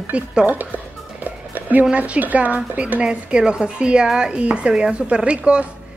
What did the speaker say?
TikTok. Vi una chica fitness que los hacía y se veían súper ricos.